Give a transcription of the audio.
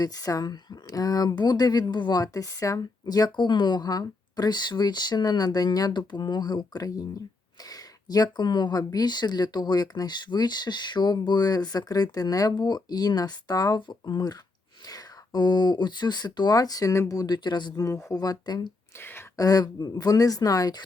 Буде відбуватися якомога пришвидшене надання допомоги Україні. Якомога більше для того, якнайшвидше, щоб закрити небо і настав мир. У цю ситуацію не будуть роздмухувати. Вони знають,